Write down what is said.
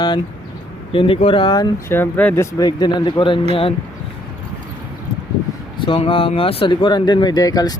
Yung likuran, syempre disc brake din ang likuran niyan. So ang angas, sa likuran din may decals.